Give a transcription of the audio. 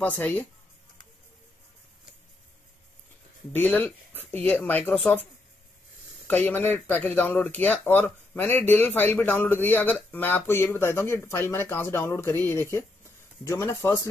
पास है ये DLL, ये माइक्रोसॉफ्ट का ये मैंने पैकेज डाउनलोड किया और मैंने DLL file भी डाउनलोड करी है। अगर मैं आपको ये भी बता देता हूँ कि फाइल मैंने कहाँ से डाउनलोड करी है। ये देखिए, जो मैंने फर्स्ट